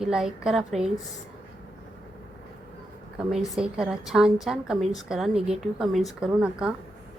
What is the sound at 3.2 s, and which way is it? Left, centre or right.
A woman's voice, centre.